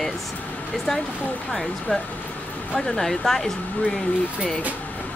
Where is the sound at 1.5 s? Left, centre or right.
Centre.